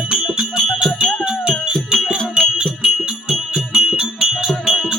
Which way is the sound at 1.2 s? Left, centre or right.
Centre.